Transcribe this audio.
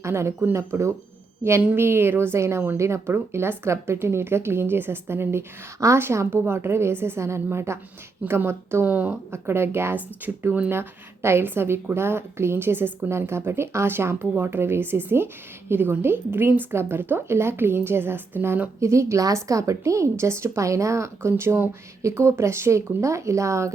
అని అనుకున్నప్పుడు, ఎన్వి ఏ రోజైనా వండినప్పుడు ఇలా స్క్రబ్ పెట్టి నీట్గా క్లీన్ చేసేస్తానండి. ఆ షాంపూ వాటరే వేసేసాను అనమాట. ఇంకా మొత్తం అక్కడ గ్యాస్ చుట్టూ ఉన్న టైల్స్ అవి కూడా క్లీన్ చేసేసుకున్నాను కాబట్టి ఆ షాంపూ వాటర్ వేసేసి ఇదిగోండి గ్రీన్ స్క్రబ్బర్తో ఇలా క్లీన్ చేసేస్తున్నాను. ఇది గ్లాస్ కాబట్టి జస్ట్ పైన కొంచెం ఎక్కువ ప్రెస్ చేయకుండా ఇలా.